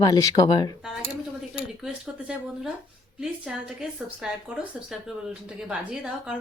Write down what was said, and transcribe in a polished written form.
বালিশ কভার। তার আগে আমি তোমাদের একটা রিকোয়েস্ট করতে চাই বন্ধুরা, প্লিজ চ্যানেলটাকে সাবস্ক্রাইব করো, সাবস্ক্রাইব করে বেল বাটনটাকে বাজিয়ে দাও, কারণ।